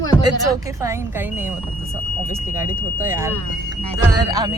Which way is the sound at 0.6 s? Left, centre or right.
Centre.